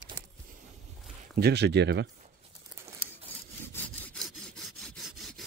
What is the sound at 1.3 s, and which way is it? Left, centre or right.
Speech, right.